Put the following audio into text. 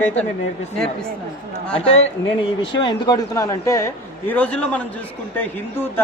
అయితే మీరు నేర్పిస్తున్నారు. అంటే నేను ఈ విషయం ఎందుకు అడుగుతున్నానంటే, ఈ రోజుల్లో మనం చూసుకుంటే హిందూ